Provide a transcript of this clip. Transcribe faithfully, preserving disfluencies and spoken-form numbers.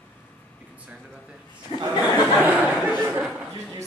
You concerned about that? You, you.